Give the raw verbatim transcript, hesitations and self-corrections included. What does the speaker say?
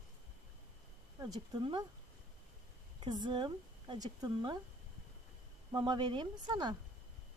Acıktın mı? Kızım, acıktın mı? Mama vereyim mi sana?